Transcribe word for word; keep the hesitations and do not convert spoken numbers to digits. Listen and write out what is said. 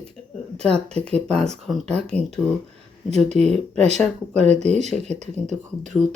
চার থেকে পাঁচ ঘন্টা, কিন্তু যদি প্রেশার কুকারে দিই সেক্ষেত্রে কিন্তু খুব দ্রুত।